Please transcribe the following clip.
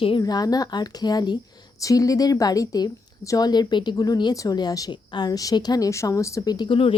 রানা আর খেয়ালি ঝিল্লিদের বাড়িতে জলের পেটিগুলো নিয়ে চলে আসে আর সেখানে সমস্ত পেটিগুলো।